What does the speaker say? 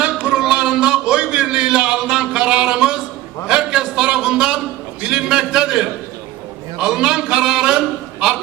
Kurullarında oy birliğiyle alınan kararımız herkes tarafından bilinmektedir. Alınan kararın